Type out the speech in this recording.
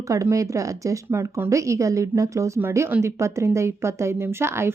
ಕಡಿಮೆ ಇದ್ದರೆ ಅಡ್ಜಸ್ಟ್ ಮಾಡಿಕೊಂಡು ಈಗ ಲಿಡ್ನ ಕ್ಲೋಸ್ ಮಾಡಿ ಒಂದು 20ರಿಂದ 25 ನಿಮಿಷ ಹೈ.